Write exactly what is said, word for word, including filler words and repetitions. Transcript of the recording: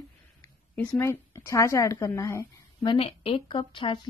इसमें छाछ ऐड करना है। मैंने एक कप छाछ।